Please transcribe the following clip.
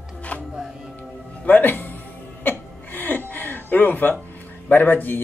Urumva bari bagiye.